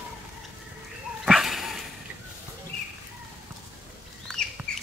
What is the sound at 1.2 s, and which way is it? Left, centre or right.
Dog, centre.